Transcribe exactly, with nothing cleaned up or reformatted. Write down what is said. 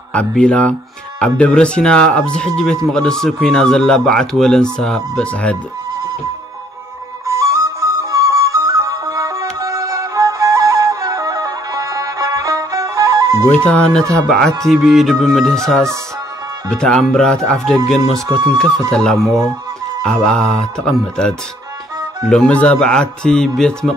ኣቢላ ኣብ ደብረ ሲና ኣብዚ ሕጂ ቤት መቕደስ ኮይና ዘላ በዓቲ ወለንሳ በጽሐት። ጎይታ ነታ በዓቲ ብኢዱ ብምድህሳስ ብተኣምራት ኣፍ ደገን መስኮትን ከፈተላ እሞ ኣብኣ ተቐመጠት። ሎሚ እዛ በዓቲ ቤት።